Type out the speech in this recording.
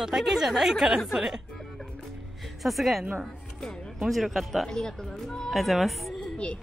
の竹じゃないから、それ。さすがやんな。面白かった。ありがとうございます。ありがとうございます。イエイ。